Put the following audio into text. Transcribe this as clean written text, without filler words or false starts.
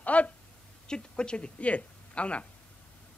Ot, chit, ko chiti, ye, auna.